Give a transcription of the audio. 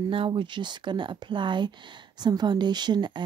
Now we're just gonna apply some foundation.